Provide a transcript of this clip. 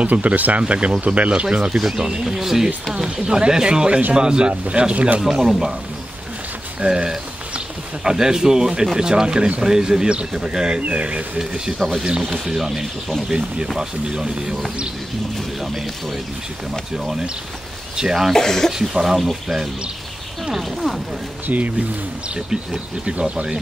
Molto interessante, anche molto bella la architettonica. Sì, adesso è in fase, è a Somma Lombardo. Adesso c'erano anche le imprese via perché si sta facendo un consolidamento, sono 20 e passa milioni di euro di consolidamento e di sistemazione. C'è anche, si farà un ostello. Sì. E piccola parentesi.